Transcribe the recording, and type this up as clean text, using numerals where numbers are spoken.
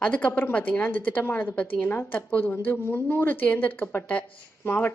அதுக்கப்புறம் பார்த்தீங்கன்னா இந்த திட்டமானது பார்த்தீங்கன்னா தற்போது வந்து 300 தேர்ந்தெடுக்கப்பட்ட மாவட்ட.